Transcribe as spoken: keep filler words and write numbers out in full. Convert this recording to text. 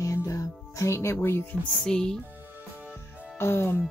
And uh, painting it where you can see. Um,